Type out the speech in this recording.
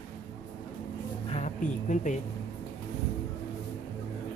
หาปีกมันไป